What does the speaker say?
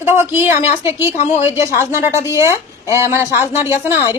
দেখো কি আমি আজকে কি খামো, এই যে সাজনা ডাটা দিয়ে, মানে সাজনা আছে না।